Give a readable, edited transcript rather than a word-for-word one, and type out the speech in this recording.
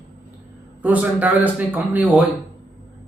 Tours and ટ્રાવેલ્સની company હોય.